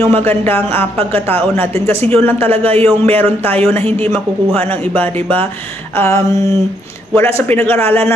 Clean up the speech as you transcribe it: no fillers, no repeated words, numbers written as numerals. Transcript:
Yung magandang pagkatao natin kasi yun lang talaga yung meron tayo na hindi makukuha ng iba, 'di ba? Wala sa pinag-aralan.